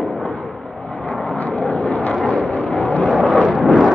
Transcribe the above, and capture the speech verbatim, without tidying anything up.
(no speech)